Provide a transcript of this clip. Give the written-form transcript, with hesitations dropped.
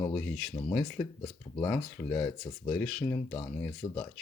Логічно мислить, без проблем справляється з вирішенням даної задачі.